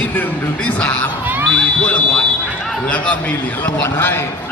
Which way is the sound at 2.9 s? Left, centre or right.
Centre.